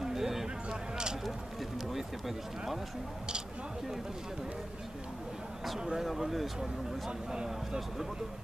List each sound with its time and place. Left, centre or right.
0.0 s a sound: centre
1.9 s speech: centre
5.9 s speech: centre